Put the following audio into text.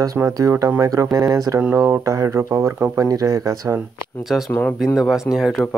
जसमा दुईवटा माइक्रोफाइनेन्स र 9वटा hydropower company रहेका छन्। जसमा बिन्दबासिनी हाइड्रो।